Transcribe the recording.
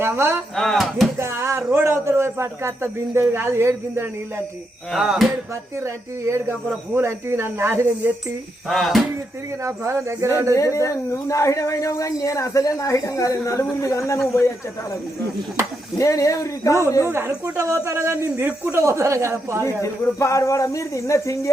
అమ్మా, నీకు ఆ రోడ్ అవతల పోయి పట్టుకత్త బిందెలు కాదు, 7 బిందెలు నీళ్ళు అంటే, 7 పత్తిర్రు అంటే, 7 గంపల పూలు అంటే నన్ను నాశనం చేసి తిరిగి తిరిగి నా బాధ దగ్గర నువ్వు నాహిడమైనావు కానీ నేను అసలే నాహిడం కాలేదు. నలుగురిని కన్నా నువ్వు పోయి వచ్చేటాలకు నేనేం నువ్వు అనుకుంటా పోతాను కానీ నేను తిరుక్కుంటా పోతాను కదా. తిరుగుడు పాడువాడ మీరు తిన్న తిండి.